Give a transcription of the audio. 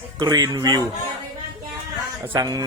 กรีนวิว สั่ง